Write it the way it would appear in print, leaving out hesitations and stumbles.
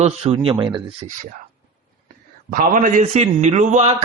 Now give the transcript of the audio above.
శూన్యమైనది శిష్య. భావన చేసి నిలువా.